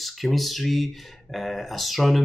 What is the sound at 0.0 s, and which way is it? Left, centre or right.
Speech, centre.